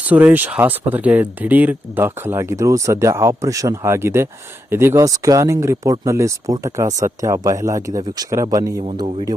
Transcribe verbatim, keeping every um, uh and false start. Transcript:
ಸುರೇಶ್ ಆಸ್ಪತ್ರೆಗೆ ದಿಢೀರ್ ದಾಖಲಾಗಿದ್ರು. ಸದ್ಯ ಆಪರೇಷನ್ ಆಗಿದೆ. ಇದೀಗ ಸ್ಕ್ಯಾನಿಂಗ್ ರಿಪೋರ್ಟ್ನಲ್ಲಿ ಸ್ಫೋಟಕ ಸತ್ಯ ಬಯಲಾಗಿದೆ. ವೀಕ್ಷಕರೇ, ಬನ್ನಿ ಈ ಒಂದು ವಿಡಿಯೋ.